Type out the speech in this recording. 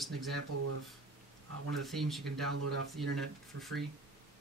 An example of one of the themes you can download off the internet for free.